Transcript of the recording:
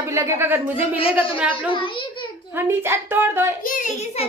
भी लगेगा, अगर मुझे मिलेगा तो मैं आप लोगों को, हाँ नीचे तोड़ दो।